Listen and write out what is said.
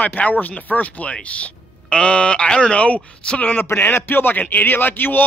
My powers in the first place? I don't know. Something on a banana peel like an idiot like you